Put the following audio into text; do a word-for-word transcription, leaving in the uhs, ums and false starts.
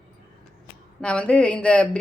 நான் வந்து இந்த.